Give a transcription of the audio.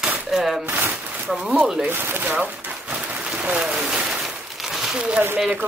From Molly, a girl. She has made a